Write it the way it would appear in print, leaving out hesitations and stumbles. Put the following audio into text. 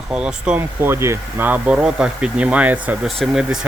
Холостому ході на оборотах піднімається до 70.